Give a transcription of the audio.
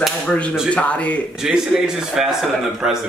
Bad version of Toddy. Jason ages faster than the president.